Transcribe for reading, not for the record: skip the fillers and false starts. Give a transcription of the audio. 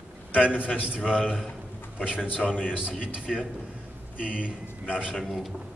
Ten festiwal poświęcony jest Litwie i naszemu